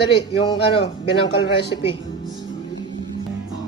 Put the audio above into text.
Dali, yung ano, binangkal recipe.